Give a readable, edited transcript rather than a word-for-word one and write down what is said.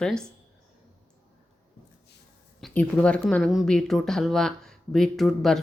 Friends, ఇప్పుడు వరకు మనం బీట్రూట్ హల్వా, బీట్రూట్.